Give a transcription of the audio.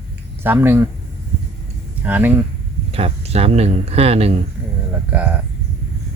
31 51 ครับ 31 51 เออแล้วก็